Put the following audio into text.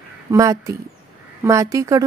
मातीकडून.